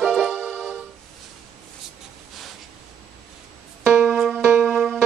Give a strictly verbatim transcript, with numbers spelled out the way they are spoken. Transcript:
(no speech)